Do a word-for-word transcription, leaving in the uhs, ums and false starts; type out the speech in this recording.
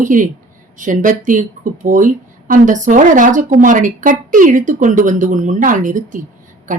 போகிறேன். செண்பத்திற்கு போய் அந்த சோழ ராஜகுமாரனை கட்டி இழுத்து கொண்டு வந்து உன் முன்னால் நிறுத்தி.